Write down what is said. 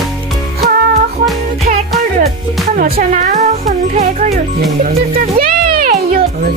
พอคนแพ้ก็หยุดพอหนูชนะคนแพ้ก็หยุด หนึ่ง จุดจุดเย่หยุด เอาเลย